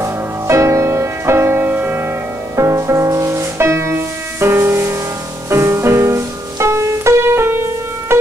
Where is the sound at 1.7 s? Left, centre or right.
Right.